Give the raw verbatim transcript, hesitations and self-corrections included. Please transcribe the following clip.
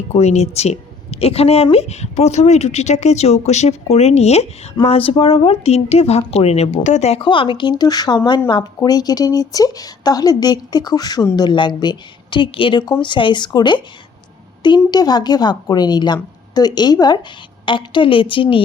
করে নিচ্ছি। এখানে আমি প্রথমে রুটিটাকে চৌকো শেপ করে নিয়ে মাঝ বরাবর তিনটে ভাগ করে নেব। তো দেখো, আমি কিন্তু সমান মাপ করেই কেটে নিচ্ছি, তাহলে দেখতে খুব সুন্দর লাগবে। ঠিক এরকম সাইজ করে তিনটে ভাগে ভাগ করে নিলাম। তো এইবার একটা লেচি নিয়ে।